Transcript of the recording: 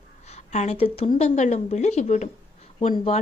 அனைத்து துன்பங்களும் விலகிவிடும். உன்